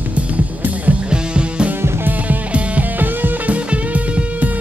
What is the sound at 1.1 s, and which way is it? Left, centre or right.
Music, centre.